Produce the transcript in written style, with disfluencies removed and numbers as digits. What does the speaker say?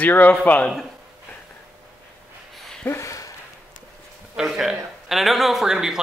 Zero fun. Okay. And I don't know if we're going to be playing.